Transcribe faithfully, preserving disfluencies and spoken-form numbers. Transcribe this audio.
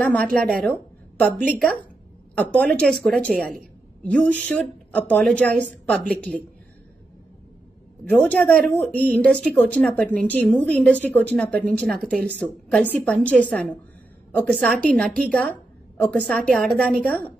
మాట్లాడారో పబ్లిక్ గా అపాలజైజ్ కూడా చేయాలి. You should apologize publicly. రోజా గారు ఈ ఇండస్ట్రీకి వచ్చినప్పటి నుంచి, ఈ మూవీ ఇండస్ట్రీకి వచ్చినప్పటి నుంచి నాకు తెలుసు, కలిసి పనిచేశాను. ఒక సాటి నటిగా, ఒక సాటి ఆడదానిగా.